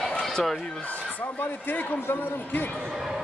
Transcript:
Sorry, he was... Somebody take him, don't let him kick.